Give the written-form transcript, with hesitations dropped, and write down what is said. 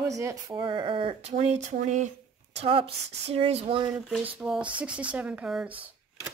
That was it for our 2020 Topps Series 1 Baseball 67 cards.